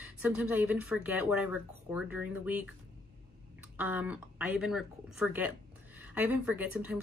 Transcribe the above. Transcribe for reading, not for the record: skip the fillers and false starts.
Sometimes I even forget what I record during the week. I even forget sometimes.